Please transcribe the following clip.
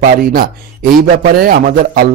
পারি না। এই ব্যাপারে আমাদের আল্লাহ।